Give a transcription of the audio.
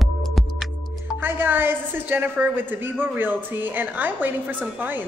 Hi guys, this is Jennifer with DeVivo Realty, and I'm waiting for some clients.